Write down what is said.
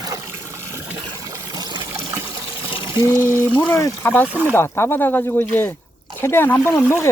이 물을 다 받습니다. 다 받아 가지고 이제 최대한 한 번은 녹여야.